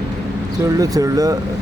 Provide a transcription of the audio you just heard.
Türlü türlü.